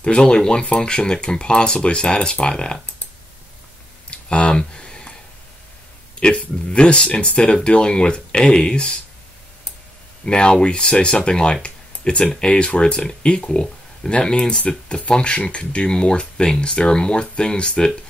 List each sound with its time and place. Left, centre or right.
0.0 s speech: centre
4.1 s a sound: centre
6.1 s speech: left
10.2 s speech: centre
11.6 s a sound: centre
12.4 s speech: left